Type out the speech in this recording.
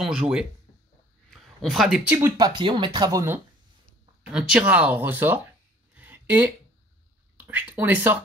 Ont joué. On fera des petits bouts de papier, on mettra vos noms, on tirera au ressort et on les sort.